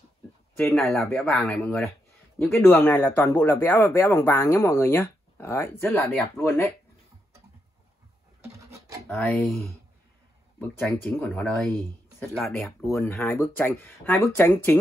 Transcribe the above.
Trên này là vẽ vàng này mọi người này. Những cái đường này là toàn bộ là vẽ bằng vàng nhé mọi người nhé. Đấy, rất là đẹp luôn đấy. Đây, bức tranh chính của nó đây, rất là đẹp luôn. Hai bức tranh chính.